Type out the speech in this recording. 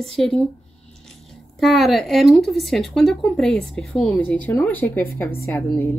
Esse cheirinho, cara, é muito viciante. Quando eu comprei esse perfume, gente, eu não achei que eu ia ficar viciada nele.